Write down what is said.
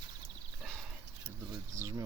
Сейчас давайте зажмем.